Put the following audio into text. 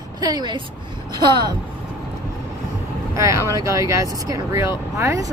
But anyways, alright, I'm gonna go, you guys. It's getting real. Why is